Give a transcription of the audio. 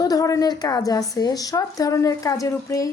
ধরনের কাজ আছে, সব ধরনের কাজের উপরেই।